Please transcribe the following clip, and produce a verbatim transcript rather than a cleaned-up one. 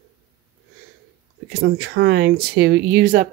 because I'm trying to use up